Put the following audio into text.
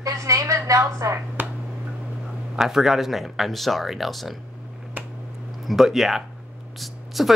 His name is Nelson. I forgot his name. I'm sorry, Nelson. But yeah, suffice.